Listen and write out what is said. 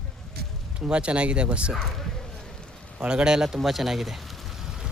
ತುಂಬ ಚೆನ್ನಾಗಿದೆ ಬಸ್ಸು, ಒಳಗಡೆ ಎಲ್ಲ ತುಂಬ ಚೆನ್ನಾಗಿದೆ.